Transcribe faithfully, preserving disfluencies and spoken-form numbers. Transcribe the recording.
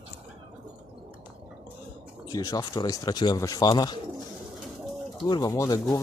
Cisza, wczoraj straciłem we szwanach. Kurwa, młode gówno.